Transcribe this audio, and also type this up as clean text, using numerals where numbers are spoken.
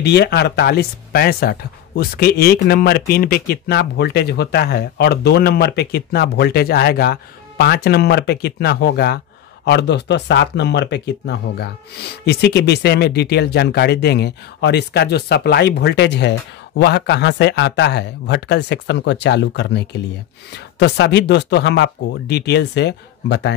DA 4865 उसके 1 number pin पे कितना वोल्टेज होता है और 2 नंबर पे कितना वोल्टेज आएगा, 5 नंबर पे कितना होगा और दोस्तों 7 नंबर पे कितना होगा, इसी के विषय में डिटेल जानकारी देंगे। और इसका जो सप्लाई वोल्टेज है वह कहाँ से आता है वर्टिकल सेक्शन को चालू करने के लिए, तो सभी दोस्तों हम आपको डिटेल से बताएं।